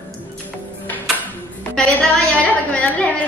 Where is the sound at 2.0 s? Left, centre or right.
Centre.